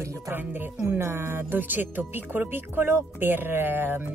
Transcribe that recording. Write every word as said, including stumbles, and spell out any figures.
Voglio prendere un dolcetto piccolo piccolo per